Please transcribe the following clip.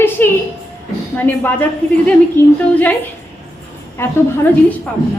বেশি মানে বাজার থেকে যদি আমি কিনতেও যাই এত ভালো জিনিস পাবো না।